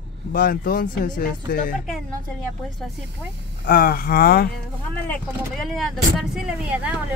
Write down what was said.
Va, entonces, Me asustó porque no se había puesto así, pues. Ajá. Pongámosle, como yo le dije al doctor, sí le había dado.